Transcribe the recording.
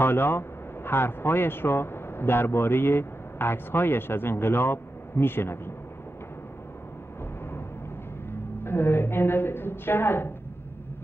حالا حرف‌هایش را درباره عکس‌هایش از انقلاب می‌شنویم. این دفعه تا چه حد؟